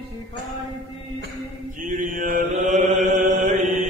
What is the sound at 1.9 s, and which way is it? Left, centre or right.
Chant, right.